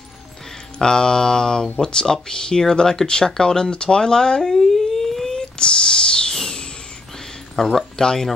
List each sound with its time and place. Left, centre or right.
0.7 s speech: centre
6.3 s a sound: centre
7.5 s speech: centre